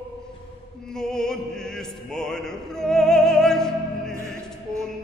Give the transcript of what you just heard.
Nun ist mein Reich nicht von